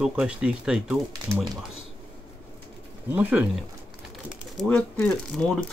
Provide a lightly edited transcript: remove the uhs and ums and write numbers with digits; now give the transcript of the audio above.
紹介していきたいと思います。面白いね。こうやってモール。